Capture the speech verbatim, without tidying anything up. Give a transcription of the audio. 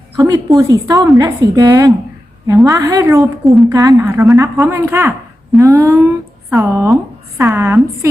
เขามีปูสีส้มและสีแดง อย่างว่าให้รวมกลุ่มกันอ่ะเรามานับพร้อมกันค่ะ หนึ่ง สอง สาม